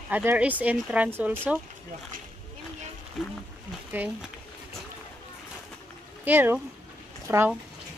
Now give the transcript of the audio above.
There is entrance also? Yeah. Okay. Here, oh. Frau.